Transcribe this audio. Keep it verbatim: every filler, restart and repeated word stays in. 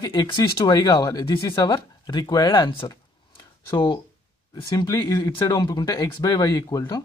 X is to why కావాలి. This is our required answer. So simply ఇటు side పంపుకుంటే X by Y equal to.